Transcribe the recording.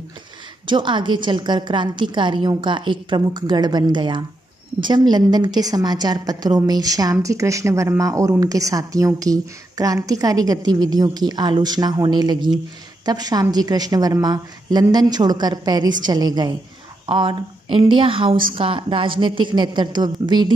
जो आगे चलकर क्रांतिकारियों का एक प्रमुख गढ़ बन गया। जब लंदन के समाचार पत्रों में श्यामजी कृष्ण वर्मा और उनके साथियों की क्रांतिकारी गतिविधियों की आलोचना होने लगी, तब श्यामजी कृष्ण वर्मा लंदन छोड़कर पेरिस चले गए और इंडिया हाउस का राजनीतिक नेतृत्व वी.डी.